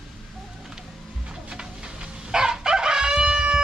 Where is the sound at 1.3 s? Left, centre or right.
Centre.